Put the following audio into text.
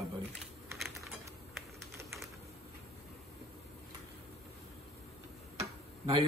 Buddy. Now you're